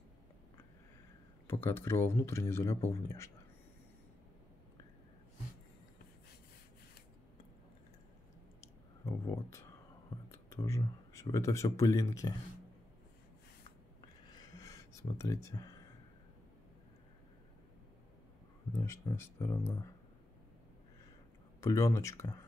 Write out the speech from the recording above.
Пока открывал внутренний, заляпал внешний. Вот. Это тоже все. Это все пылинки. Смотрите. Внешняя сторона. Пленочка.